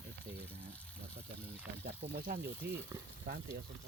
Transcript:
FC นะฮะเราก็จะมีการจัดโปรโมชั่นอยู่ที่ร้านเตี๋ยวสมพ